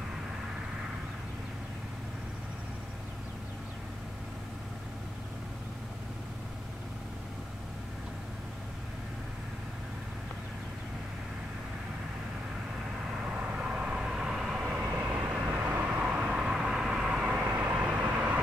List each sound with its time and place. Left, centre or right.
13.2 s vehicle: centre
15.1 s vehicle: centre